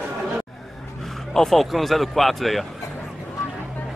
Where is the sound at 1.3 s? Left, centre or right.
Centre.